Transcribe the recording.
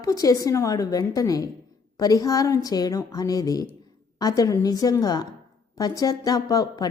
తప్పు చేసిన వాడు వెంటనే పరిహారం చేయడం అనేది అతడు నిజంగా పశ్చాత్తాప.